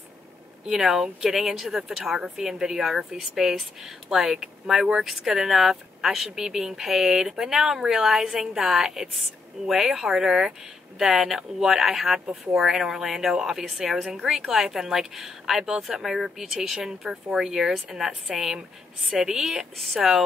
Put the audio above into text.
You know, getting into the photography and videography space, like my work's good enough, I should be being paid. But now I'm realizing that it's way harder than what I had before in Orlando. Obviously, I was in Greek life and like I built up my reputation for 4 years in that same city. So